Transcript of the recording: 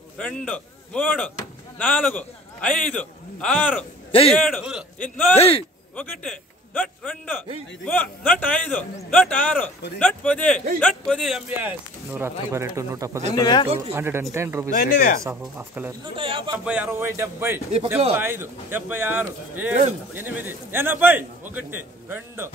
2, 3, 4, 5, 6, 7, 1, 2, 3, 105, 106, 110, 110 MBS. 110 ರೂಪಾಯಿ rate, 110 ರೂಪಾಯಿ rate, 110 rupees rate Sahu half colour. 150, 60, 70, 75, 76, 7, 8, 80, 1, 2.